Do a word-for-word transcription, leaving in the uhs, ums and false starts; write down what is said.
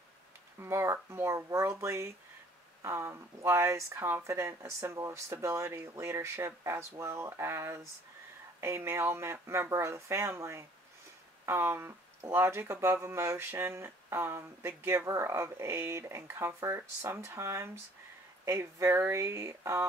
More, more worldly, um, wise, confident, a symbol of stability, leadership, as well as a male me- member of the family. Um, logic above emotion, um, the giver of aid and comfort, sometimes a very, um,